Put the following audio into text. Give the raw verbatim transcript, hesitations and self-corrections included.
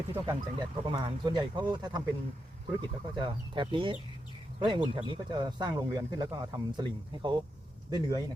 ที่ต้องการแสงแดดพอประมาณ ส่วนใหญ่เขาถ้าทำเป็นธุรกิจแล้วก็จะแถบนี้ ไร่องุ่นแถบนี้ก็จะสร้างโรงเรือนขึ้นแล้วก็ทำสลิงให้เขาได้เลื้อยนะ